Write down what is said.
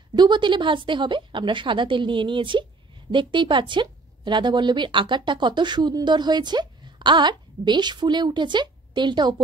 ডুবো তেলে ভাজতে হবে। আমরা সাদা তেল নিয়ে নিয়েছি। দেখতেই পাচ্ছেন রাধাবল্লভীর আকারটা কত সুন্দর হয়েছে আর বেশ ফুলে উঠেছে। তেলটা ওপর।